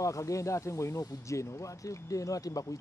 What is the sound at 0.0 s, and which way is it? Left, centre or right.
Speech, left.